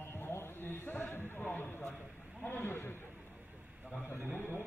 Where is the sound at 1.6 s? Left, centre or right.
Left.